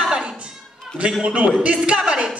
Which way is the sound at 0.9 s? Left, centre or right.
Centre.